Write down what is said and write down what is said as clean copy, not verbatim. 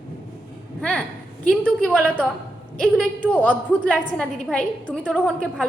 হ্যাঁ, কিন্তু কি বলতো, এগুলো একটু অদ্ভুত লাগছে না দিদিভাই? তুমি তো রোহনকে ভালো।